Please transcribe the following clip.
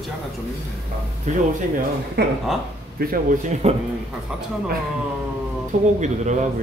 하나 좀 있네. 드셔보시면 어? 드셔보시면 한 4,000원. 소고기도 들어가고요.